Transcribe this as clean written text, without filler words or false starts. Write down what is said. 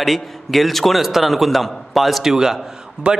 ఆడి గెలుచుకొని వస్తారు అనుకుందాం పాజిటివ్గా. బట్.